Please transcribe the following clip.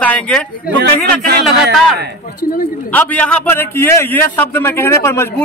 आएंगे तो कहीं ना कहीं लगातार अब यहाँ पर एक ये शब्द मैं कहने पर मजबूर।